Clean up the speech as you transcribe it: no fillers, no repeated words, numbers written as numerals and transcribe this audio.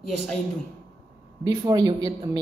Yes, I do. Before you eat a meal.